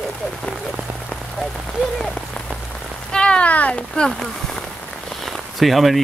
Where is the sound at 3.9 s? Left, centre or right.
Centre.